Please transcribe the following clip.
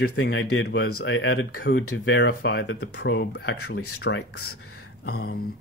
Thing I did was I added code to verify that the probe actually strikes.